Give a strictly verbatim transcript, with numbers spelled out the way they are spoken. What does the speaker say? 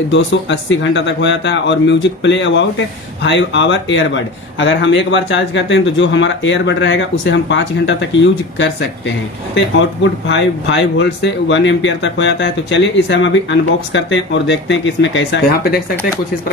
दो सौ अस्सी घंटा तक हो जाता है। और music play about five hour earbud, अगर हम एक बार चार्ज करते हैं तो जो हमारा एयरबड रहेगा उसे हम पाँच घंटा तक यूज कर सकते हैं। तो output five five volt से वन एम्पियर तक हो जाता है। तो चलिए इसे हम अभी अनबॉक्स करते हैं और देखते हैं कि इसमें कैसा है। यहाँ पे देख सकते हैं कुछ इस।